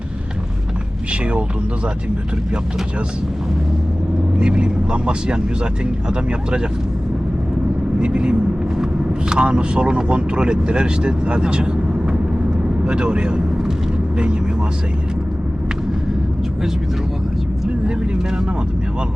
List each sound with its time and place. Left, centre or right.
4.4 s speech: right
8.0 s speech: right
12.8 s speech: right